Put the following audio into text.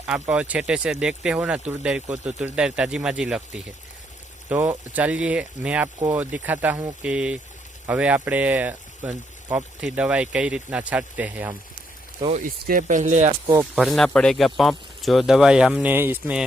आप छेटे से देखते हो ना तुरदार को, तो तुरदार ताजी माजी लगती है। तो चलिए, मैं आपको दिखाता हूँ कि હવે આપણે પંપથી દવાઈ કઈ રીતના છાંટते हैं हम। तो इससे पहले आपको भरना पड़ेगा पंप। जो दवाई हमने इसमें।